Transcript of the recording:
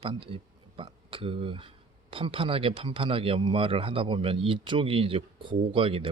그 판판하게 판판하게 연마를 하다 보면 이쪽이 이제 고각이.